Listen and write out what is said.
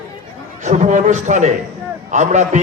শুভ অনুষ্ঠানে আমরা।